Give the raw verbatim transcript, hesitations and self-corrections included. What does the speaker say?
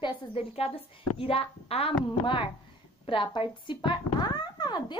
Peças delicadas irá amar. Para participar... Ah,